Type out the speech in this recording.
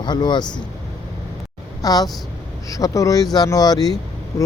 ভালো আছি। আজ 17ই জানুয়ারি।